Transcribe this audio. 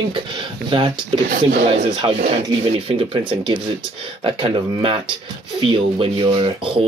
Think that it symbolizes how you can't leave any fingerprints and gives it that kind of matte feel when you're holding.